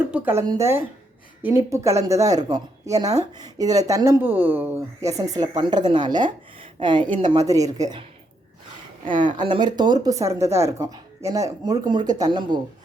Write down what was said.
உப்பு கலந்த இனிப்பு கலந்ததாக இருக்கும். ஏன்னா இதில் தென்னம்பூ எசன்ஸில் பண்ணுறதுனால இந்த மாதிரி இருக்குது. அந்த மாதிரி தோற்பு சார்ந்ததாக இருக்கும். ஏன்னா முழுக்க முழுக்க தென்னம்பூ.